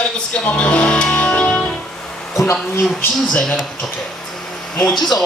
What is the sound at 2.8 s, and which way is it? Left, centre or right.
Speech, centre.